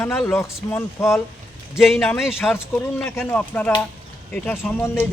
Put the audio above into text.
লক্ষ্মণ ফল, যেই নামে সার্চ করুন না কেন আপনারা এটা সম্বন্ধে।